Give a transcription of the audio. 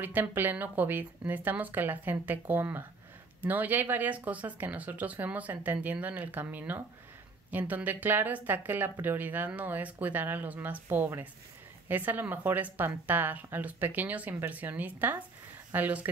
Ahorita en pleno COVID necesitamos que la gente coma. No, ya hay varias cosas que nosotros fuimos entendiendo en el camino, en donde claro está que la prioridad no es cuidar a los más pobres, es a lo mejor espantar a los pequeños inversionistas, a los que